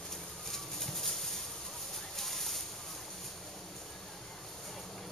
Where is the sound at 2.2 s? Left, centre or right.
Centre.